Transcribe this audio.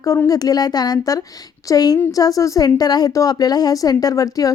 करून घेतलेला आहे. त्यानंतर चेनचा जो सेंटर आहे तो आपल्याला ह्या सेंटरवरती.